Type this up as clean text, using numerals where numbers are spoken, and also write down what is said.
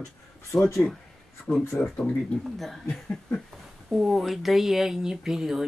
В Сочи с концертом, видно. Да. Ой, да я и не переводила.